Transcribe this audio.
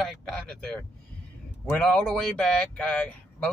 Hiked out of there. Went all the way back. I